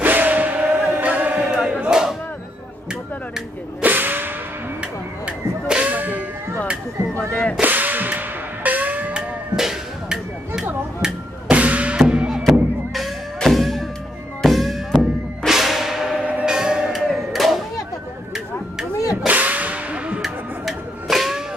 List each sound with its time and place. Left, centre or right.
0.0 s music: right
1.7 s a sound: centre
3.8 s whip: right
5.2 s music: centre
7.2 s music: left
7.6 s whip: right
9.1 s music: centre
11.5 s music: right
12.9 s music: centre
16.2 s music: right
16.4 s music: centre
17.0 s a sound: centre
19.2 s a sound: right
20.2 s music: centre